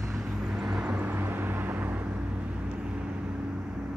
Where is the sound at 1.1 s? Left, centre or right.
Right.